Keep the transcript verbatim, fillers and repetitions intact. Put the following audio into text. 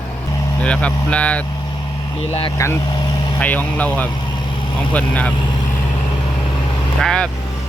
นี่แหละครับลา ลีลากันไทยของเราครับ ของเพิ่นนะครับ ครับ